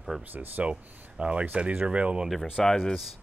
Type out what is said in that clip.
purposes. So like I said, these are available in different sizes.